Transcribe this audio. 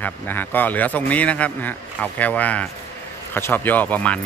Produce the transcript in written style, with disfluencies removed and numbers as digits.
ครับนะฮะก็เหลือทรงนี้นะครับนะฮะเอาแค่ว่า เขาชอบย่อประมาณ